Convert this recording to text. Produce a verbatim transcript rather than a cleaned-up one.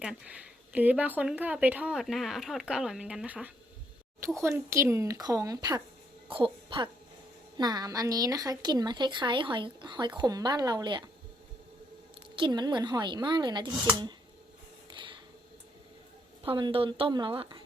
กัน หรือบางคนก็เอาไปทอดนะคะเอาทอดก็อร่อยเหมือนกันนะคะ ทุกคนกลิ่นของผักโขผักหนามอันนี้นะคะกลิ่นมันคล้ายๆ หอยหอยขมบ้านเราเลยอะกลิ่นมันเหมือนหอยมากเลยนะจริงๆ พอมันโดนต้มแล้วอะ